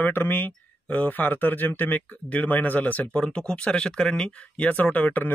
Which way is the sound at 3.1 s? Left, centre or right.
Centre.